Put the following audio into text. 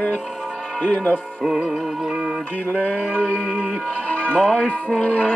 In a further delay, my friend.